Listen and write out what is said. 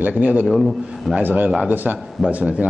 لكن يقدر يقول له أنا عايز أغير العدسة بعد سنتين.